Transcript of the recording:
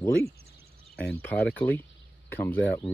Woolly and particly, comes out